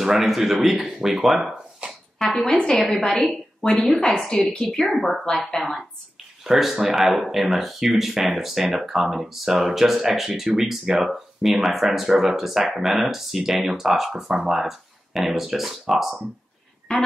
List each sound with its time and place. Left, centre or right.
0.0 s speech: centre
3.1 s speech: centre
4.3 s a woman's voice: centre
4.6 s speech: centre
6.4 s speech: centre
16.9 s a sound: centre